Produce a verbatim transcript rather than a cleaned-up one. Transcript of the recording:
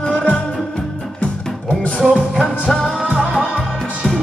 동속한 차.